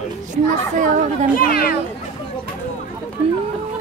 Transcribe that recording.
신났어요, 우리 담비.